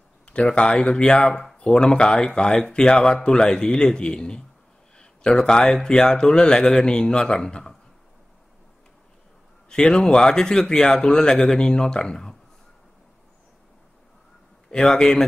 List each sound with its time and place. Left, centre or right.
0.3 s speech: left
9.7 s speech: centre
14.7 s speech: centre